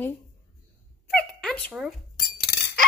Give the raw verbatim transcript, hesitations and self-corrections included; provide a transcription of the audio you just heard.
Frick, I'm screwed.